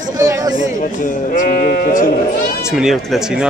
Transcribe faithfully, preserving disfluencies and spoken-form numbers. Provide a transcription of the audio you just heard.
ثمانية وثلاثين.